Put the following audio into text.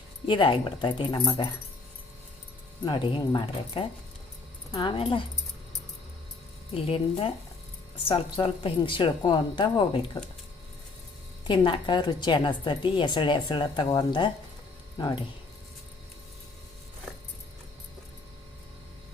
ಇದಾಗಿಬಿಡ್ತೈತಿ ನಮಗೆ. ನೋಡಿ, ಹಿಂಗೆ ಮಾಡ್ಬೇಕು. ಆಮೇಲೆ ಇಲ್ಲಿಂದ ಸ್ವಲ್ಪ ಸ್ವಲ್ಪ ಹಿಂಗೆ ಸಿಳ್ಕೊಂತ ಹೋಗ್ಬೇಕು. ತಿನ್ನಾಕ ರುಚಿ ಅನ್ನಿಸ್ತೈತಿ. ಎಸಳು ಎಸಳು ತಗೊಂಡ ನೋಡಿ.